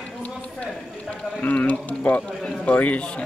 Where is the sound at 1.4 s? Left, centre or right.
Left.